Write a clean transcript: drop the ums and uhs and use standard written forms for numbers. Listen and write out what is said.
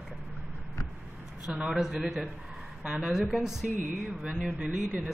Okay. So now it is deleted, and as you can see, when you delete in